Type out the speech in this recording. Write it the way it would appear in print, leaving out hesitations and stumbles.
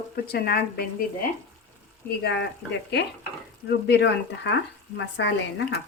ಸೊಪ್ಪು ಚೆನ್ನಾಗಿ ಬೆಂದಿದೆ. ಈಗ ಇದಕ್ಕೆ ರುಬ್ಬಿರುವಂತಹ ಮಸಾಲೆಯನ್ನು.